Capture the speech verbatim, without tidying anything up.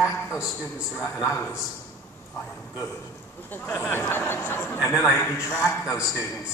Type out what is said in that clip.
Those students, and I was, I am good. And then I, he tracked those students.